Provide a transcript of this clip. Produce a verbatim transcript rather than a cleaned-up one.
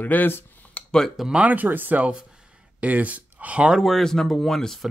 It is. But the monitor itself is hardware is number one, is phenomenal.